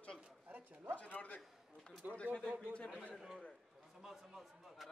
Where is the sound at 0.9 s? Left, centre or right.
Left.